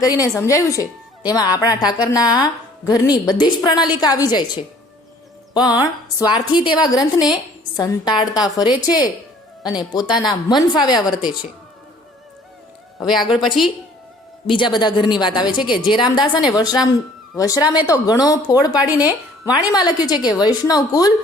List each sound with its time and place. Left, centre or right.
0.0 s a woman's voice: centre
13.0 s a woman's voice: centre
14.4 s a woman's voice: centre